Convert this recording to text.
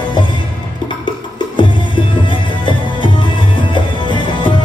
(no speech)